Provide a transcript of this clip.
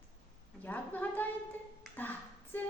Як ви гадаєте? Так, це